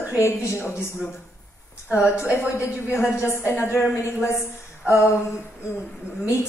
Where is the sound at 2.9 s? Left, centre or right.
Left.